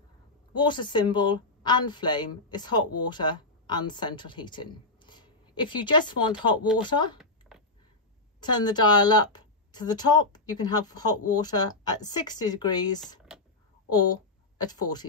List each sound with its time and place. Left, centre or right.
0.6 s a woman's voice: centre
7.2 s a sound: centre
8.4 s a woman's voice: centre